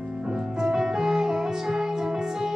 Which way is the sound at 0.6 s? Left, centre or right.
Centre.